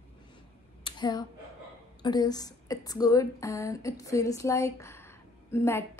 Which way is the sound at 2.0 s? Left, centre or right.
Centre.